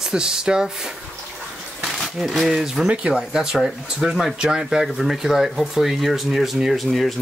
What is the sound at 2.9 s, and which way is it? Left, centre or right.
Speech, centre.